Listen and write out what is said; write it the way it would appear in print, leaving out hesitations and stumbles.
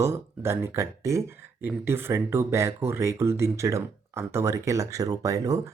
దాన్ని కట్టి ఇంటి ఫ్రంట్ బ్యాక్ రేకులు దించడం అంతవరకే 1,00,000 రూపాయలు.